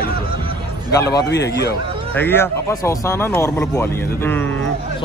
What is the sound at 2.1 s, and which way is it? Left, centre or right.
Speech, centre.